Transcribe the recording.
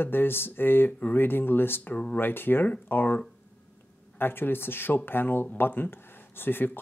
There's a reading list right here, or actually it's a show panel button. So if you